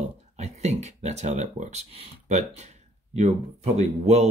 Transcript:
I think that's how that works. But you're probably well